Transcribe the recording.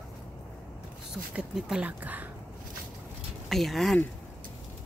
Sukit ni talaga. Ayan.